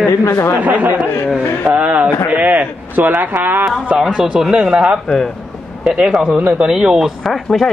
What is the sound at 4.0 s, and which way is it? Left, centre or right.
Speech, centre.